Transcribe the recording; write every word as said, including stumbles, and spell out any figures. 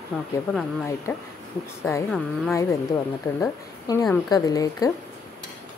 നോക്കിയപ്പോൾ നന്നായിട്ട് മിക്സായി നന്നായി വെന്ത് വന്നിട്ടുണ്ട്. ഇനി നമുക്കതിലേക്ക്